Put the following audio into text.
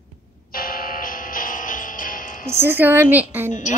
This is gonna be and.